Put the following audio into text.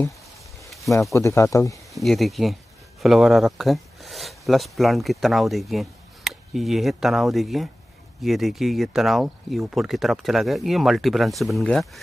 मैं आपको दिखाता हूँ, ये देखिए फ्लावर आ रखा है, प्लस प्लांट की तनाव देखिए, ये है तनाव देखिए, ये देखिए ये तनाव ये ऊपर की तरफ चला गया, ये मल्टी ब्रांच बन गया।